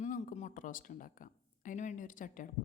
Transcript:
ഇന്ന് നമുക്ക് മുട്ട റോസ്റ്റ് ഉണ്ടാക്കാം. അതിന് വേണ്ടി ഒരു ചട്ടി അടുപ്പ്.